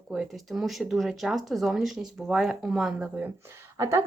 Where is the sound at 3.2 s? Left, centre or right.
Right.